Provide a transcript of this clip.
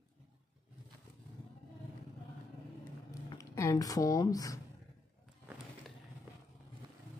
and forms.